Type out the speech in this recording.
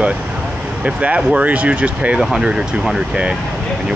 But if that worries you, just pay the 100 or 200K and you'll